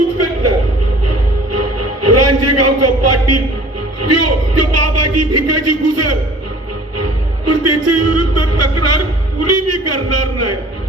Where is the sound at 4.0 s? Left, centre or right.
Right.